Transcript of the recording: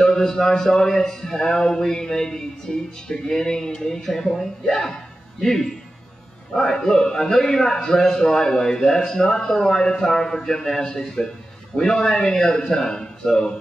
Show this nice audience how we maybe teach beginning mini trampoline? Yeah, you. All right, look, I know you're not dressed the right way. That's not the right attire for gymnastics, but we don't have any other time, so.